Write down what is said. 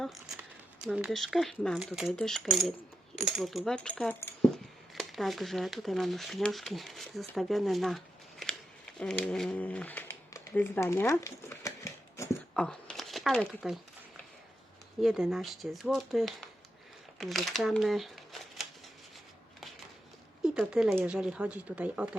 Mam dyszkę? Mam tutaj dyszkę i złotóweczkę. Także tutaj mam już pieniążki zostawione na wyzwania. O, ale tutaj 11 zł. Wrzucamy. I to tyle, jeżeli chodzi tutaj o te.